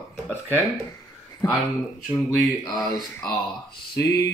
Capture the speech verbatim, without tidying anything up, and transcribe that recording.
as Ken and Chun-Li as R C.